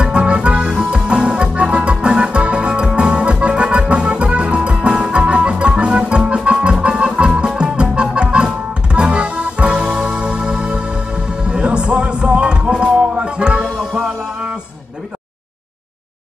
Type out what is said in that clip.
Eso es todo, la chica de Nopalas.